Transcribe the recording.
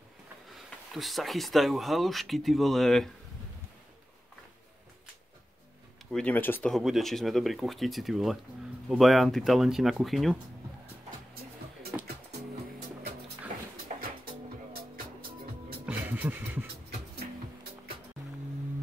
Tu sa chystajú halušky, ty vole. Uvidíme, čo z toho bude, či sme dobrí kuchtíci, ty vole. Obaja antitalenti na kuchyňu.